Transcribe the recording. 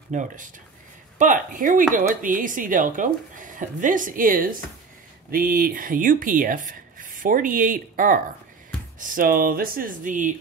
Noticed. But here we go at the ACDelco. This is the UPF 48R. So this is the